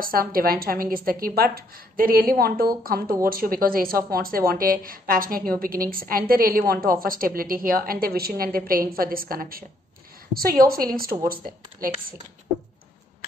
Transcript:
Some divine timing is the key, but they really want to come towards you because Ace of Wands, they want a passionate new beginnings and they really want to offer stability here, and they're wishing and they're praying for this connection. So your feelings towards them, let's see.